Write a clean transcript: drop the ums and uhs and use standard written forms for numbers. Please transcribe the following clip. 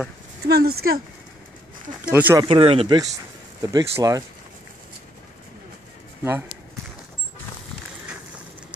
Come on, let's go. Let's try to put her in the big slide. No.